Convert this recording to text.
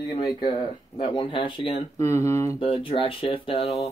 You gonna make that one hash again? Mm-hmm. The dry shift at all?